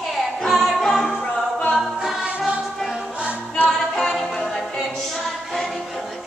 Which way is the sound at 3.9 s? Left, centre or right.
Centre.